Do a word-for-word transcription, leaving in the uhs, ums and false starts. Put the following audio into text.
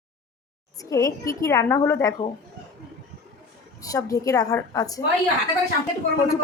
আজকে কি কি রান্না হলো দেখো, সব ঢেকে রাখার আছে। কচু।